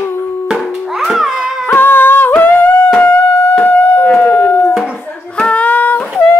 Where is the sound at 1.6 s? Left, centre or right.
Left.